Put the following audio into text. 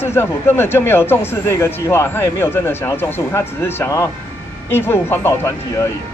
市政府根本就没有重视这个计划，他也没有真的想要种树，他只是想要应付环保团体而已。